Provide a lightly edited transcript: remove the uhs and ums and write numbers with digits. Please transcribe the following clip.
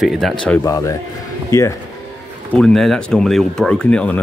Fitted that towbar there. Yeah, all in there. That's normally all broken on an